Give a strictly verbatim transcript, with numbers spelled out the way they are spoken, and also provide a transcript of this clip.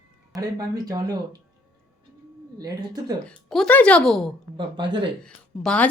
আরে মামি চলো, লেট হচ্ছে তো। কোথায় যাব? বা- বাজারে। বাজার।